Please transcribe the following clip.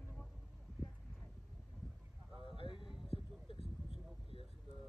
I sent you a text if you seem okay. I see the